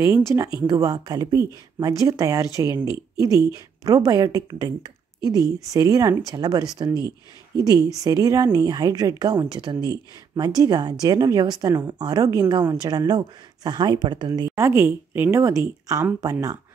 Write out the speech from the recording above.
వేయించిన ఇంగువ కలిపి మజ్జిగ తయారు చేయండి. ఇది ప్రోబయోటిక్ డ్రింక్. ఇది శరీరాన్ని చల్లబరుస్తుంది. ఇది శరీరాన్ని హైడ్రేట్గా ఉంచుతుంది. మజ్జిగ జీర్ణ వ్యవస్థను ఆరోగ్యంగా ఉంచడంలో సహాయపడుతుంది. అలాగే రెండవది ఆమ్ పన్నా.